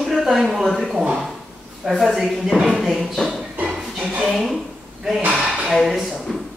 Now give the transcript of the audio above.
Protão em mula tricônico vai fazer que, independente de quem ganhar a eleição,